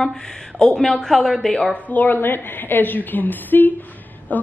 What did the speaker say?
Oatmeal color. They are floor length, as you can see.